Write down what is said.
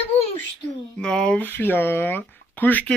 Bulmuştum. Of ya. Kuş.